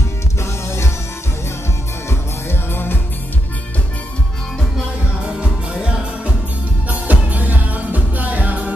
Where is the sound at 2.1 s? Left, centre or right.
Left.